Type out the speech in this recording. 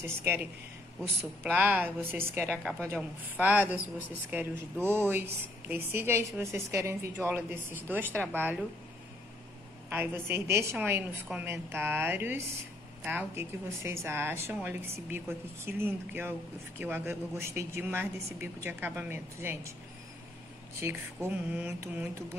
Vocês querem o suplá, vocês querem a capa de almofada, se vocês querem os dois. Decide aí se vocês querem videoaula desses dois trabalhos. Aí vocês deixam aí nos comentários, tá? O que que vocês acham. Olha esse bico aqui, que lindo, que eu gostei demais desse bico de acabamento, gente. Achei que ficou muito, muito bonito.